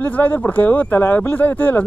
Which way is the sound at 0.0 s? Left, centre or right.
Left.